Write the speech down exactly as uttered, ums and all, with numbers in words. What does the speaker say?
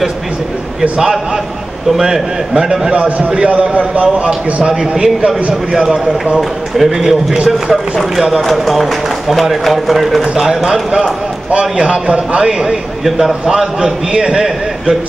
दिलचस्पी के साथ। तो मैं मैडम का शुक्रिया अदा करता हूँ, आपकी सारी टीम का भी शुक्रिया अदा करता हूँ, रेवेन्यू ऑफिसर्स का भी शुक्रिया अदा करता हूँ, हमारे कॉरपोरेटर साहिबान का। और यहाँ पर आए, ये दरख्वास्त जो दिए हैं, जो।